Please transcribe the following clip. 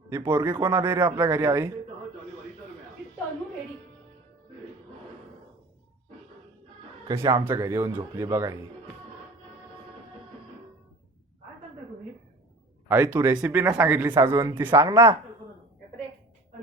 ही पोरगी कोण आली रे आपल्या घरी आई? तनू रेडी. कशी आमच्या घरी येऊन झोपली बघा ही. आई, तू रेसिपी नाही सांगितलीस अजून, ती सांग ना. रे.